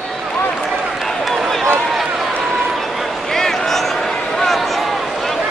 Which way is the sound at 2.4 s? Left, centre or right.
Centre.